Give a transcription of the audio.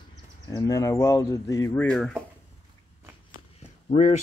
And then I welded the rear.